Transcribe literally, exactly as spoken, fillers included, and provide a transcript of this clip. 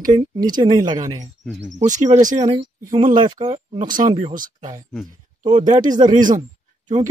के नीचे नहीं लगाने हैं। उसकी वजह से यानी ह्यूमन लाइफ का नुकसान भी हो सकता है। तो that is the reason, क्योंकि।